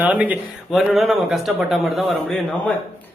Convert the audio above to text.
நிலைமைக்கு வரணும்னா நம்ம கஷ்டப்பட்டா மட்டும் தான் வர முடியும். நம்ம.